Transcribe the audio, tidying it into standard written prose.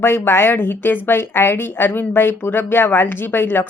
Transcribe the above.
Bayad, Hiteshbhai ID, Arvindbhai Purabiya, Valjibhai.